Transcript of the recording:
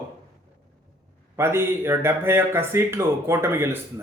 71 సీట్లు కూటమి గెలుస్తుంది.